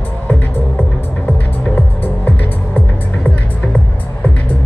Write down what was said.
(no speech)